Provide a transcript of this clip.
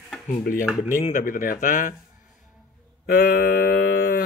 Beli yang bening tapi ternyata.